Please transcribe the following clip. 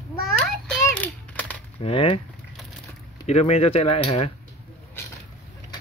Bố trên. Đấy. Spiderman cho chạy lại hả?